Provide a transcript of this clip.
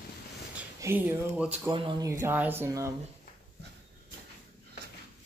Hey yo, what's going on, you guys? And.